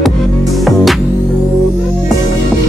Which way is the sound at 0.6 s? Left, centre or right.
Centre.